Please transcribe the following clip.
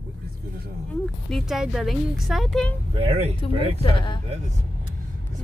It's good as well. ดีใจ darling, you exciting? To Very, very move excited. Yeah, this